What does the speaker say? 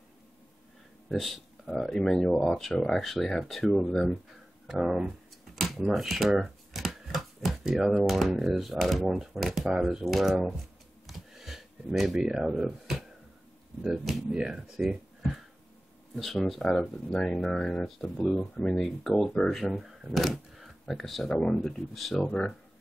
This Emmanuel Acho, I actually have two of them. I'm not sure if the other one is out of 125 as well. It may be out of the, yeah, see? This one's out of 99. That's the blue, I mean the gold version. And then, like I said, I wanted to do the silver.